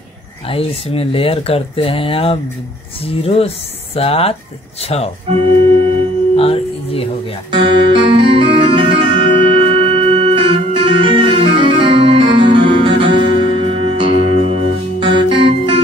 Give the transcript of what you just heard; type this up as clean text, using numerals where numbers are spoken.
आइए इसमें लेयर करते हैं अब 0 7 6 और ये हो गया।